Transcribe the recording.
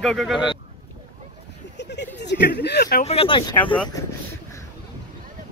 Go, go, go, go. I hope I got that on camera.